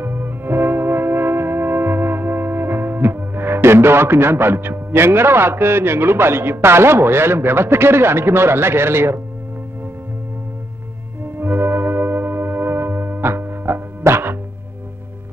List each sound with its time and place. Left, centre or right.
0.0 s music: right
11.3 s music: right